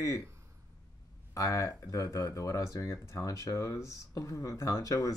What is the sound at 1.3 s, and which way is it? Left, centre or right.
Speech, left.